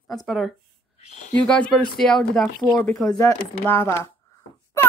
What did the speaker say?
That's better. You guys better stay out of that floor because that is lava.